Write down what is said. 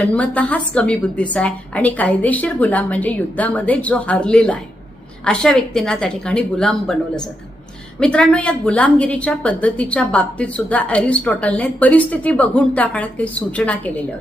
जन्मतःच कमी बुद्धीचा आहे आणि कायदेशीर गुलाम म्हणजे युद्धामध्ये जो हरलेला आहे, अशा व्यक्तींना त्या ठिकाणी गुलाम बनवलं जातं. मित्रांनो, या गुलामगिरीच्या पद्धतीच्या बाबतीत सुद्धा अरिस्टॉटलने परिस्थिती बघून त्या काळात काही सूचना केलेल्या होत्या.